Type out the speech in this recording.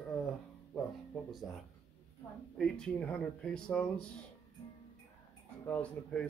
Well, what was that? 1,800 pesos, 1,000 pesos.